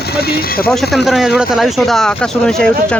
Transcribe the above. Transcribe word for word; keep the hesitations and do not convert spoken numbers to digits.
तर पाहू शकता मित्रांनो, या जोडाचा लाईव्ह सौदा आकाश सूर्यवंशी यूट्यूब चॅनल.